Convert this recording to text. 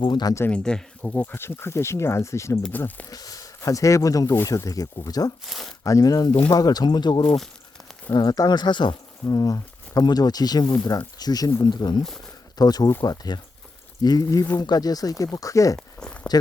부분 단점인데 그거 크게 신경 안 쓰시는 분들은 한 세 분 정도 오셔도 되겠고, 그죠? 아니면은 농막을 전문적으로 땅을 사서 전문적으로 주신 분들은 더 좋을 것 같아요. 이 부분까지 해서 이게 뭐 크게 제가.